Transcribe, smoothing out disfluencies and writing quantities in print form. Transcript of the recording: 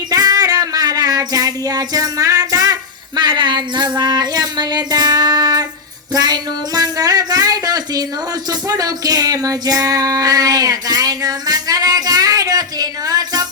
દાર મારા જાડિયા જમાદાર, મારા નવા અમલદાર. ગાયનું મંગળ ગાય ડોસીનું સુપડું કેમ જાય? ગાયનો મંગળ ગાય ડોસીનો.